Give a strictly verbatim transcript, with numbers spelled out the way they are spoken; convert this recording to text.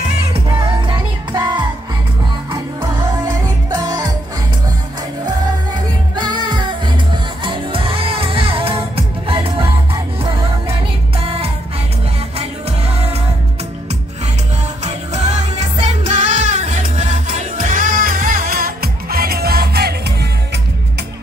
Unanipa, unanipa, unanipa, halua, halua, unanipa, halua, halua, nasema halua, halua, halua, halua.